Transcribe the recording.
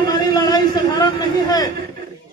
हमारी लड़ाई साधारण नहीं है।